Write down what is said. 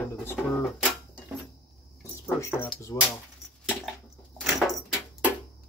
Into the spur strap as well.